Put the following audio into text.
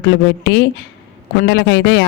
పెట్టి కుండలకైతే.